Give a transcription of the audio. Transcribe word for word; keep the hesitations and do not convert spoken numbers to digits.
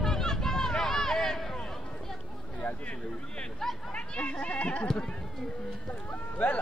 Gli altri sono le ultime. Bella.